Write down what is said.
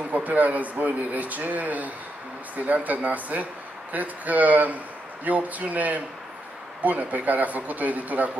Un copil al războiului rece, Stelian Tănase, cred că e o opțiune bună pe care a făcut-o editura.